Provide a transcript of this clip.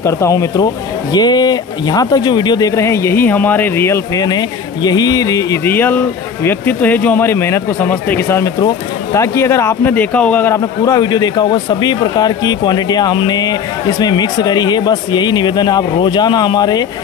करता हूं मित्रों। ये यहाँ तक जो वीडियो देख रहे हैं यही हमारे रियल फैन है, यही रियल व्यक्तित्व है जो हमारी मेहनत को समझते हैं किसान मित्रों। ताकि अगर आपने देखा होगा, अगर आपने पूरा वीडियो देखा होगा, सभी प्रकार की क्वांटिटियाँ हमने इसमें मिक्स करी है। बस यही निवेदन है, आप रोज़ाना हमारे